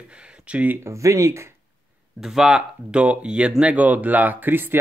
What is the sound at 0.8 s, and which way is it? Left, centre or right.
Speech, right.